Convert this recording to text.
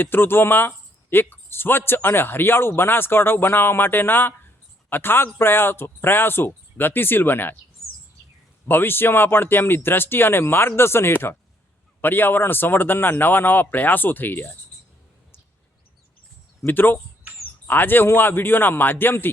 નેતૃત્વમાં એક સ્વચ્છ અને હરિયાળું બનાસકાંઠા બનાવવા માટેના અથાગ પ્રયાસો ગતિશીલ બન્યા છે. ભવિષ્યમાં પણ તેમની દ્રષ્ટિ અને માર્ગદર્શન હેઠળ પર્યાવરણ સંવર્ધનના નવા નવા પ્રયાસો થઈ રહ્યા છે. મિત્રો, આજે હું આ વિડીયોના માધ્યમથી